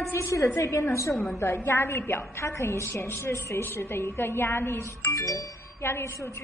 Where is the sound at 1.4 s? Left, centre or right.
Left.